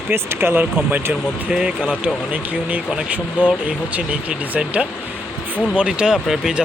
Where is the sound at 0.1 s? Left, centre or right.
Right.